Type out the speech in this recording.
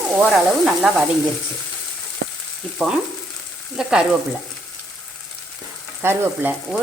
ஓரளவு நல்லா வதங்கிருச்சு. இப்போ இந்த கருவேப்பிலை.